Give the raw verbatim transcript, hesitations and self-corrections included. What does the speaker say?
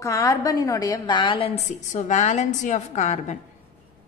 கார்பனினுடைய valency, so valency of carbon.